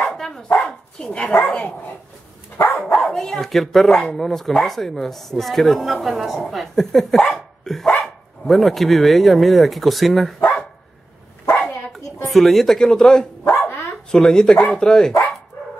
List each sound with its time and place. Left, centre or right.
0.0 s dog: centre
2.5 s dog: left
3.1 s speech: centre
7.6 s dog: centre
8.0 s speech: centre
12.3 s speech: centre